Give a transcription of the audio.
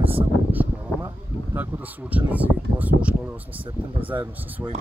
Sa u školama, tako da su učenici osnovne škole 8. septembar zajedno sa svojim